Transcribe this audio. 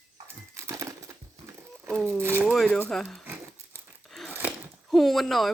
โอ้ยดูค่ะ หูมันหน่อย